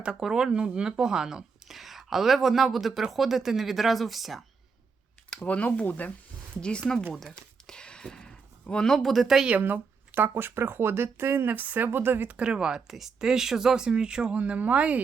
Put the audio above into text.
Та король, ну, непогано. Але вона буде приходити не відразу вся. Воно буде, дійсно буде. Воно буде таємно також приходити, не все буде відкриватись. Те, що зовсім нічого немає.